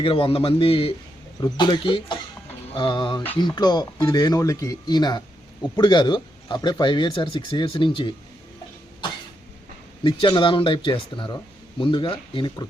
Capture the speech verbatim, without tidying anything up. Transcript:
దగ్గర వంద మంది వృద్ధులకి, ఆ, ఇంట్లో ఇది లేని వాళ్ళకి ఈయన ఇప్పుడు కాదు, అప్పుడే five years or six years నుంచి నిత్య అన్నదానం టైప్ చేస్తున్నారు. ముందుగా ఈయన.